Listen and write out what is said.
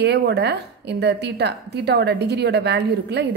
ஏவோட இந்த தீட்டாவோட டிகிரியோட வேல்யூ இருக்குல்ல, இது.